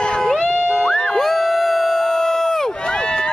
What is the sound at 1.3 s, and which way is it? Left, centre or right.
Crowd, centre.